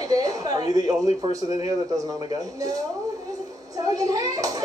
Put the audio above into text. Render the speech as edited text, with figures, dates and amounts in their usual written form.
Are you the only person in here that doesn't own a gun? No, there's a dog in her.